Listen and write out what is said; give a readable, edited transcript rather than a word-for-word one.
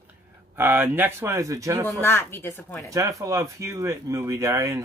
Next one is a Jennifer. You will not be disappointed. Jennifer Love Hewitt movie that I didn't